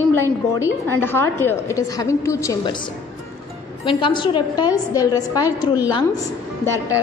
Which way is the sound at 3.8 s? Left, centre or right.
Centre.